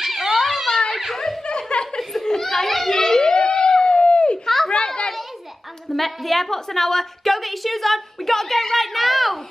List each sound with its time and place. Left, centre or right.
0.0 s wail: centre
1.1 s snicker: centre
1.7 s chuckle: left
2.2 s children playing: centre
2.9 s a sound: centre
3.2 s a sound: left
5.9 s a woman's voice: centre